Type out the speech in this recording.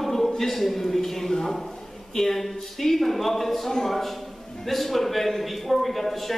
Book Disney movie came out, and Stephen loved it so much. This would have been before we got the